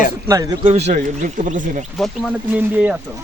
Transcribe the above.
নাই, দুঃখের বিষয়, ঢুকতে পারতেছি না। বর্তমানে তুমি ইন্ডিয়ায় আছো।